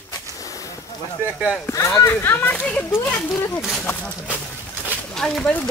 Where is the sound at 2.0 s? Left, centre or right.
Left.